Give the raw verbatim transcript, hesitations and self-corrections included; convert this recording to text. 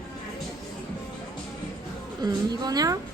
음. 이거냐?